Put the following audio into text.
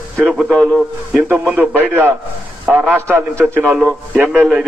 తిరుపతి వాళ్ళు, ఇంతకుముందు బయట రాష్ట్రాల నుంచి వచ్చిన వాళ్ళు, ఎమ్మెల్యే.